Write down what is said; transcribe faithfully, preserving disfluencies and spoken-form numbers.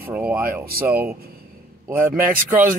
For a while. So we'll have Maxx Crosby.